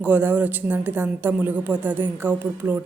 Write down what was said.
గోదావరి వచ్చిందంటే ఇదంతా మునిగిపోతుంది. ఇంకా ఇప్పుడు ఫ్లోట్.